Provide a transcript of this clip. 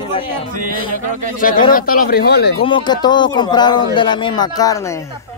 Sí, yo creo que se comió hasta los frijoles. ¿Cómo que todos compraron de la misma carne?